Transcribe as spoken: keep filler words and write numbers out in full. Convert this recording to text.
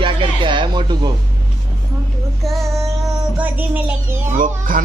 क्या करके आया मोटू को? मोटू को गोदी में लेके। वो खाना।